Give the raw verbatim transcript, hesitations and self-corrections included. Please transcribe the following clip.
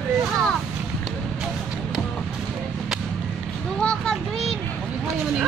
Duha. Duha ka green.